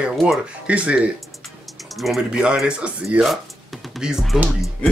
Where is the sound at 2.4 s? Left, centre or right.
Centre.